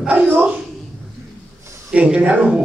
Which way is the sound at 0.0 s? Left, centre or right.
Right.